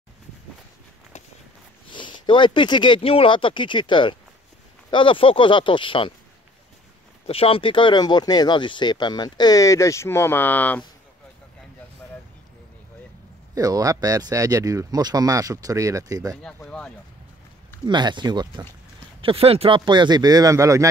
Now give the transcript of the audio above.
Jó, egy picikét nyúlhat a kicsitől. De az a fokozatosan. A Sampika öröm volt nézni, az is szépen ment. Édes mamám! Jó, hát persze, egyedül. Most van másodszor életében. Mehetsz nyugodtan. Csak fönt rappolj azért bőven vele, hogy meg.